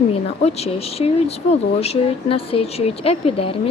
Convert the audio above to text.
Очищують, зволожують, насичують епідерміс.